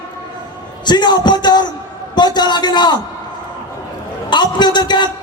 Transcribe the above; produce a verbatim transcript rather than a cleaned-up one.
চীনা পয়সার পয়সা লাগে না। আপনাদেরকে।